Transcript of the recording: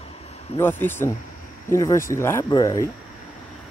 Northeastern University Library.